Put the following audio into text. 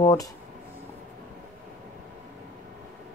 Ward.